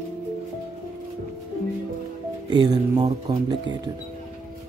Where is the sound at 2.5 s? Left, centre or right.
Centre.